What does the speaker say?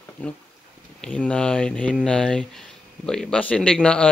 No? Hinay, hinay. Basin dig na.